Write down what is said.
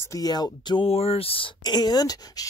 The outdoors, and